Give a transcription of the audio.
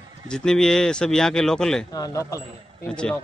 जितने भी है सब यहाँ के लोकल है? हाँ, लोकल है। अच्छा।